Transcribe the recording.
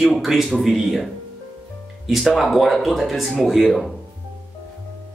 O Cristo viria. Estão agora todos aqueles que morreram.